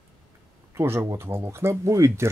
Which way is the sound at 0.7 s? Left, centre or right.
Right.